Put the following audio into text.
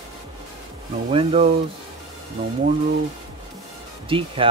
No windows, no moonroof, decal.